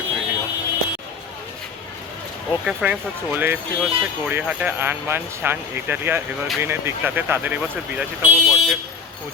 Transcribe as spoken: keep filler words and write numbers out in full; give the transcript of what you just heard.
Video. Okay friends, তো চলে এসেছি হচ্ছে গড়িয়াহাটে আনমান শান ইটালিয়া এভারগ্রিনের দিকটাতে। তাদের এবছর বিরাশিতম বর্ষের।